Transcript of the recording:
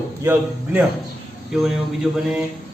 યજ્ઞ. એવો ને એવો બીજો બને.